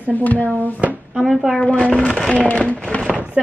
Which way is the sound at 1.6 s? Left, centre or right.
Left.